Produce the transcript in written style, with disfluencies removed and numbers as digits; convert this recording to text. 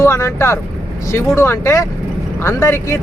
అని అంటారు. శివుడు అంటే అందరికీ.